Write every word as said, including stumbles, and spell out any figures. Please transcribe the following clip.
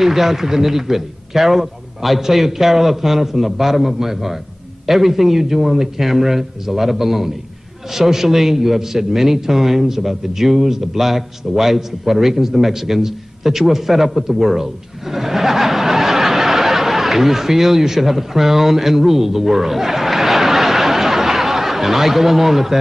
Down to the nitty-gritty. Carol, I tell you, Carroll O'Connor, from the bottom of my heart, everything you do on the camera is a lot of baloney. Socially, you have said many times about the Jews, the blacks, the whites, the Puerto Ricans, the Mexicans, that you were fed up with the world. And you feel you should have a crown and rule the world. And I go along with that.